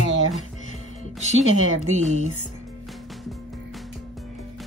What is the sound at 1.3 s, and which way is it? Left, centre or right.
Speech, right.